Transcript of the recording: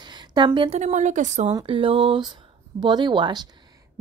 También tenemos lo que son los body wash.